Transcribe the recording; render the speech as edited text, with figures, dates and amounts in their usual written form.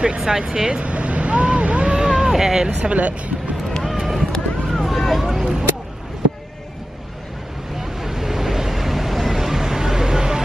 Excited. Oh wow! Yeah, let's have a look.